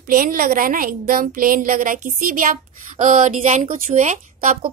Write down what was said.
Plane लग रहा है ना, एकदम प्लेन लग रहा है। किसी भी आप डिजाइन को छुए तो आपको।